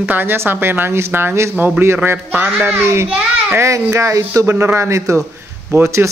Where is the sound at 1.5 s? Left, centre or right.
Right.